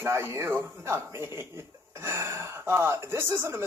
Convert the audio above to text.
Not you. Not me. This isn't a